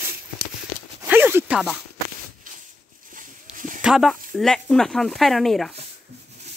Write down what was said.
Aiuti Taba. Taba è una pantera nera.